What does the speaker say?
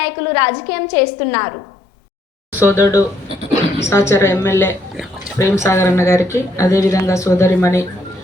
నాయకులు రాజకీయం చేస్తున్నారు. సోదరుడు సహచర ఎమ్మెల్యే ప్రేమ్ సాగర్ అన్న గారికి, అదేవిధంగా సోదరిమణి.